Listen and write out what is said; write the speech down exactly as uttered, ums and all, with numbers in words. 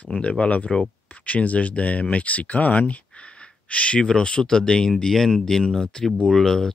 Undeva la vreo cincizeci de mexicani și vreo o sută de indieni din tribul.